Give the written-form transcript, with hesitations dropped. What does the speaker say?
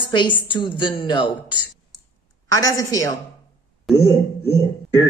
Space to the note. How does it feel? Warm, warm. Very.